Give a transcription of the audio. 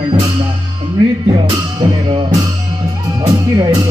मैदानमा नृत्य बनेर झल्किरहेको।